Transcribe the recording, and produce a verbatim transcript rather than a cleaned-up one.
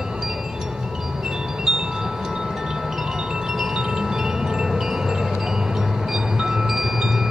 (no speech)